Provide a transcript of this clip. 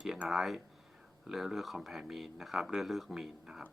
ที่ analyze เลือก compare mean นะครับเลือก mean นะครับ